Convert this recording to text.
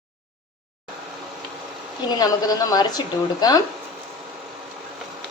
ഇനി നമുക്കിതൊന്ന് മറിച്ചിട്ട് കൊടുക്കാം.